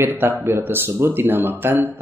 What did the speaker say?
Takbir tersebut dinamakan